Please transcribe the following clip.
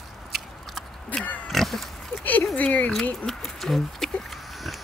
He's hearing eating.